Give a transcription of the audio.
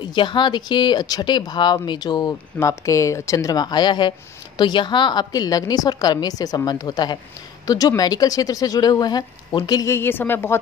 यहाँ देखिए छठे भाव में जो आपके चंद्रमा आया है तो यहाँ आपके लग्नेश और कर्मेश से संबंध होता है। तो जो मेडिकल क्षेत्र से जुड़े हुए हैं उनके लिए ये समय बहुत